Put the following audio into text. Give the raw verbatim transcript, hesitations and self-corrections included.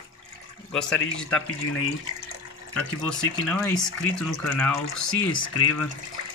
Gostaria de estar pedindo aí para que você que não é inscrito no canal se inscreva.